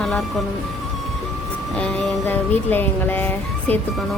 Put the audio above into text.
நல்லா இருக்கணும், எங்கள் வீட்டில் எங்களை சேர்த்துக்கணும்.